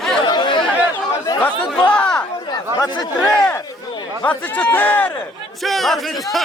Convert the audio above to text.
22, 23, 24, 25.